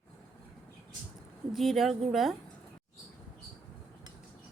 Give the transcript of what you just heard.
জিরার গুঁড়া।